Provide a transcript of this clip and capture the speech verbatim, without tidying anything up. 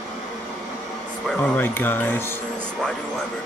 Alright guys.